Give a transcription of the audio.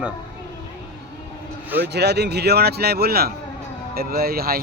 না। ওই যেটা তুমি ভিডিও বানাচ্ছিলে আমি বললাম এবার।